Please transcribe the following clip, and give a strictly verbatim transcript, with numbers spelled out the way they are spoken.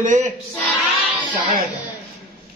الايه؟ السعادة.